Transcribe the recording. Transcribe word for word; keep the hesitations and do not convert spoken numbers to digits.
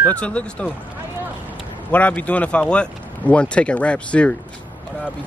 Go to the liquor store. What I be doing if I what? Wasn't taking rap serious. What I be